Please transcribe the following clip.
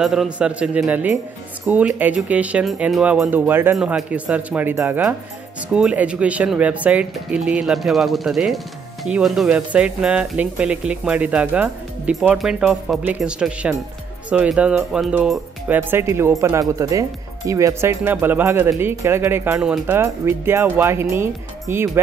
ಯಾವುದಾದ್ರೂ ಒಂದು search ಇಂಜಿನಲ್ಲಿ school education ಎನ್ನುವ ಒಂದು ವರ್ಡನ್ನು ಹಾಕಿ ಸರ್ಚ್ ಮಾಡಿದಾಗ school education website ಇಲ್ಲಿ ಲಭ್ಯವಾಗುತ್ತದೆ. ಈ ಒಂದು ವೆಬ್ಸೈಟ್ನ ಲಿಂಕ್ ಮೇಲೆ ಕ್ಲಿಕ್ ಮಾಡಿದಾಗ Department of Public Instruction, so ಇದನ್ನು ಒಂದು ವೆಬ್ಸೈಟ್ ಇಲ್ಲಿ ಓಪನ್ ಆಗುತ್ತದೆ. ಈ ವೆಬ್ಸೈಟ್ನ ಬಲಭಾಗದಲ್ಲಿ ಕೆಳಗಡೆ ಕಾಣುವಂಥ ವಿದ್ಯಾವಾಹಿನಿ ಈ.